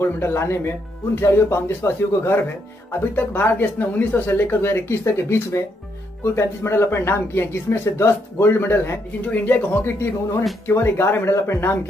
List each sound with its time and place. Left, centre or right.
0.0 s speech: left